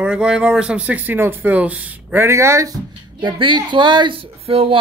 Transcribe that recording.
We're going over some 16 note fills. Ready, guys? The beat twice, fill